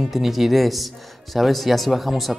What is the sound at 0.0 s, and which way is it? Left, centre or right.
Speech, centre.